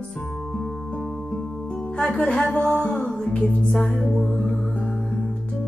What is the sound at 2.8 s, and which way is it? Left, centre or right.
Music, left.